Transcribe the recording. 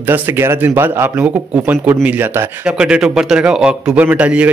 10 से 11 दिन बाद आप लोगों को कूपन कोड मिल जाता है। आपका date of birth रहेगा और अक्टूबर में डालिएगा।